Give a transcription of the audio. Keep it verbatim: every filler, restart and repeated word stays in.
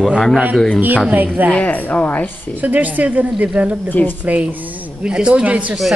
I'm not good in copying. In like that. Yeah, oh, I see. So they're still gonna develop the whole place. I We'll just told you it's a transfer.